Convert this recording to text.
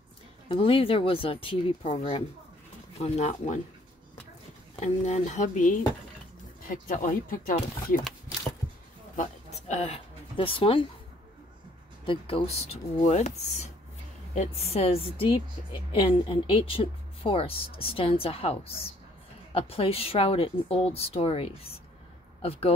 I believe there was a TV program on that one. And then hubby picked out, well, he picked out a few. But this one, The Ghost Woods. It says, deep in an ancient forest stands a house, a place shrouded in old stories of ghosts.